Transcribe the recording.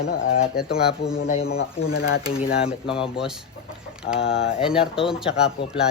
Ano, at ito nga po muna yung mga una nating ginamit, mga boss. Enertone tsaka po.